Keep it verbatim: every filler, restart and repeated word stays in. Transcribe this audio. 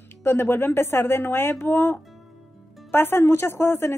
Donde vuelve a empezar de nuevo. Pasan muchas cosas en